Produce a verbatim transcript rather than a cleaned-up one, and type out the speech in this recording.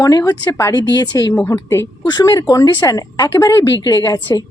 মনে হচ্ছে পাড়ি দিয়েছে এই মুহূর্তে। কুসুমের কন্ডিশন একেবারেই বিগড়ে গেছে।